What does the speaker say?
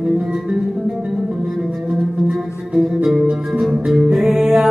Hey.